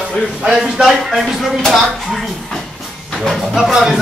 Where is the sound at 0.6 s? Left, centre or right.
Centre.